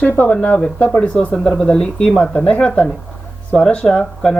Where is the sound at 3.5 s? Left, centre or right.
Centre.